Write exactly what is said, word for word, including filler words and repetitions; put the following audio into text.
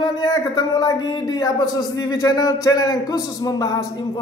Ya, ketemu lagi di Abotsus T V Channel, channel yang khusus membahas info.